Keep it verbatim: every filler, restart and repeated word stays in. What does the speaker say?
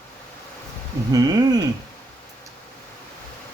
อื้อหือ